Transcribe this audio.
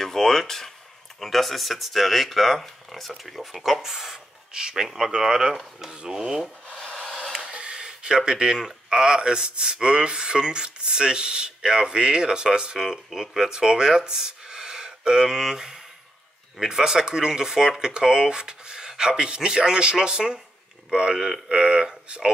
Ihr wollt. Und das ist jetzt der Regler. Ist natürlich auf dem Kopf. Schwenkt mal gerade. So. Ich habe hier den AS1250 RW, das heißt für rückwärts, vorwärts. Mit Wasserkühlung sofort gekauft. Habe ich nicht angeschlossen, weil es auch